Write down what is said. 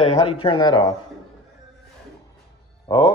How do you turn that off? Oh.